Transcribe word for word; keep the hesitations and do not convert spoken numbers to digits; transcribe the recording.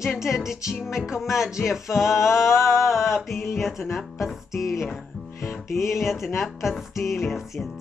Gente dice come comm'aggi' 'a fa', pigliate 'na pastiglia, pigliate 'na pastiglia, siente.